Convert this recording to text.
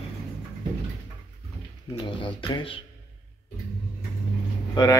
2 del 3. Ara.